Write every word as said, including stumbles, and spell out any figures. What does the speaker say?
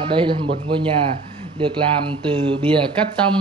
Đây là một ngôi nhà được làm từ bìa cắt tông.